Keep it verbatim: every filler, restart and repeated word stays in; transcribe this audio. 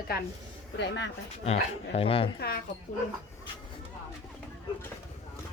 กันผู้ใดมากไป อ่ะใครมา ขอบคุณค่ะขอบคุณ